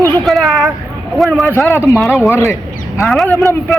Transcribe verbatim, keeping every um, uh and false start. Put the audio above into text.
શું કરે આ ઓય મારે સારા તો મારા વર રે હાલ જ હમણાં પેલા.